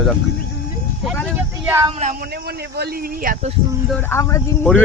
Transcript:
যাক। সকালে উঠিয়া আমরা মনে মনে বলি এত সুন্দর আমরা।